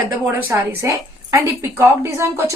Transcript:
పెద్ద border సారీసే. And ఈ peacock design కి వచ్చి.